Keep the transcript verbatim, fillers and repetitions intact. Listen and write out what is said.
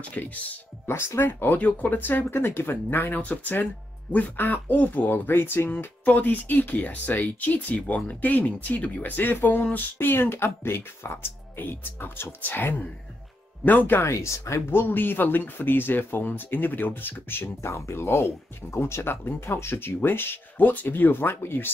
Case. Lastly, audio quality, we're going to give a nine out of ten, with our overall rating for these E K S A G T one Gaming T W S earphones being a big fat eight out of ten. Now guys, I will leave a link for these earphones in the video description down below. You can go and check that link out should you wish. But if you have liked what you've